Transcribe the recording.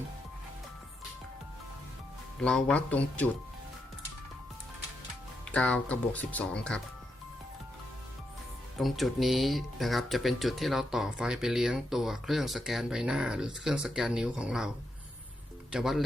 เราวัดตรงจุด กาวกระบอก 12 ครับ ตรงจุดนี้นะครับจะเป็นจุดที่เราต่อไฟไปเลี้ยงตัวเครื่องสแกนใบหน้า หรือเครื่องสแกนนิ้วของเรา จะวัด